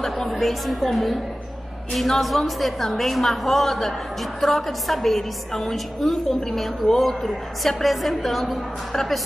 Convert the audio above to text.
Da convivência em comum. E nós vamos ter também uma roda de troca de saberes, onde um cumprimenta o outro, se apresentando para a pessoa.